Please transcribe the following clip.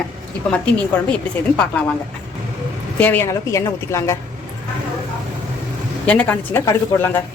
இப்போ மத்தி மீன் குழம்பு எப்படி செய்யுதுன்னு பார்க்கலாம் வாங்க. தேவையான அளவுக்கு எண்ணெய் ஊற்றிக்கலாங்க. எண்ணெய் காஞ்சிச்சுங்க, கடுகு போடலாங்க.